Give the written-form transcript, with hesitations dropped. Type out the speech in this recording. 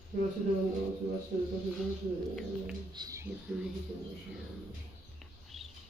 Shri Vasudev Shri Vasudev.